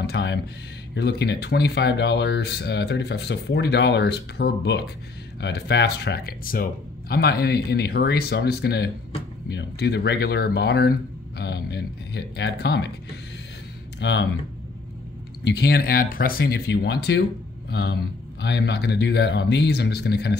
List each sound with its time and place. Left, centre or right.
0.0 s a sound: left
0.9 s speech: left
15.4 s speech: left